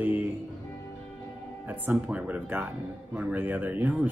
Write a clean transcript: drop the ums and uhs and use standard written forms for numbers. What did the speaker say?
At some point would have gotten one way or the other. You know who